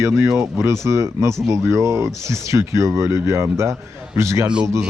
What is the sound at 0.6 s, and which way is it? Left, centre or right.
Speech, right.